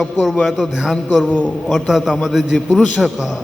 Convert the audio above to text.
করব, এত ধ্যান করব, অর্থাৎ আমাদের যে পুরুষাকার।